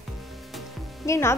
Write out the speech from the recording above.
Nhưng nổi.